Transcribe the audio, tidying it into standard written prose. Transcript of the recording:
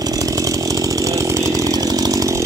Let's see here.